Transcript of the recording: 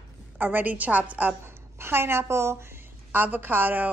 Already chopped up pineapple, avocado.